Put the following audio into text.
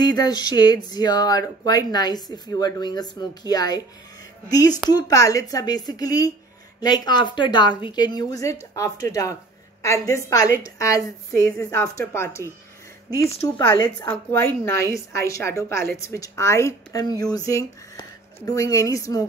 See, the shades here are quite nice if you are doing a smoky eye. These two palettes are basically like after dark. We can use it after dark. And this palette, as it says, is after party. These two palettes are quite nice eyeshadow palettes, which I am using doing any smoky.